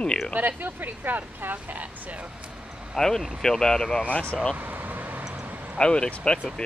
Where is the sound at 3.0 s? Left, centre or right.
Centre.